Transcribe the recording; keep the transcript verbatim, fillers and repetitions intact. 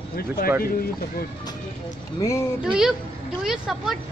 Which party do you support? Me. Do you do you support?